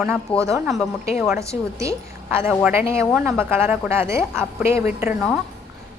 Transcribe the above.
போனால் போதும். நம்ம முட்டையை உடச்சி ஊற்றி அதை உடனேவும் நம்ம கலரக்கூடாது, அப்படியே விட்டுறணும்.